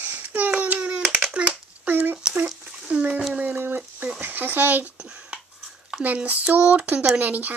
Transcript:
Okay, then the sword can go in any hand.